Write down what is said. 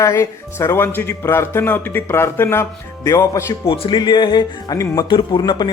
आहे. सर्वांची जी प्रार्थना होती ती प्रार्थना देवापाशी पोचलेली आहे आणि मथुर पूर्णपणे.